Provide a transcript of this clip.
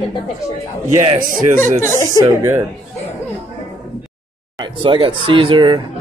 Yes, it's so good. All right, so I got Caesar.